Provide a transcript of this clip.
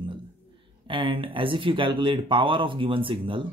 And as if you calculate power of given signal,